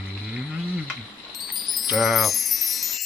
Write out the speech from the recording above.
แซ่บ.